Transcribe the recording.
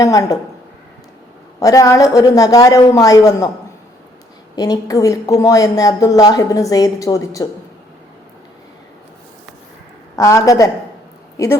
കണ്ടു. ഒരാൾ ഒരു നഗാരവുമായി വന്നു. എനിക്ക് വിൽക്കുമോ എന്ന് അബ്ദുല്ലാഹിബ്നു സെയ്ദ് ചോദിച്ചു. ആഗതൻ, ഇത്